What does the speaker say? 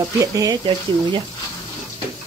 Biệt đế cho chịu nha.